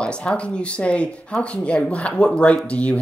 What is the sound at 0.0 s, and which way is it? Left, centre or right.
Speech, centre.